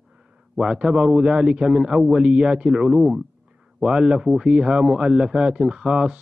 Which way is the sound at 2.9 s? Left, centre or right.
Centre.